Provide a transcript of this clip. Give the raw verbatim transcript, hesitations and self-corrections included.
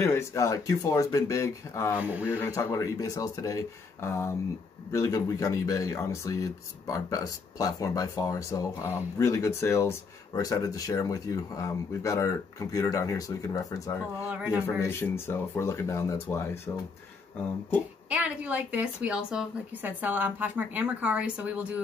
Anyways, uh, Q four has been big. Um, we are gonna talk about our eBay sales today. Um, really good week on eBay. Honestly, it's our best platform by far. So, um, really good sales. We're excited to share them with you. Um, we've got our computer down here so we can reference our, All of our the numbers. information. So if we're looking down, that's why. So, um, cool. And if you like this, we also, like you said, sell on Poshmark and Mercari. So we will do